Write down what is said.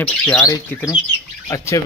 प्यारे, कितने अच्छे।